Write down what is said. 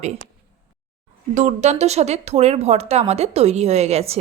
দুর্দান্ত স্বাদের থোড়ের ভর্তা আমাদের তৈরি হয়ে গেছে।